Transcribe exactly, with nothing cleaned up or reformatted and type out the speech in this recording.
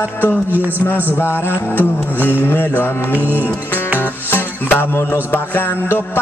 Y es más barato, dímelo a mí. Vámonos bajando.